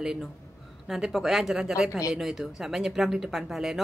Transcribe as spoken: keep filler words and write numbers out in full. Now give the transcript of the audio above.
Baleno. Nanti pokoknya ancar-ancarnya Oke. Baleno itu. Sampai nyebrang di depan Baleno.